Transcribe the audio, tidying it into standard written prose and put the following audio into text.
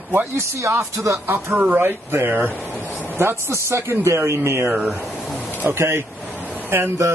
What you see off to the upper right there, that's the secondary mirror, okay? And the